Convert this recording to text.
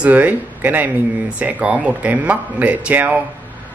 Dưới cái này mình sẽ có một cái móc để treo.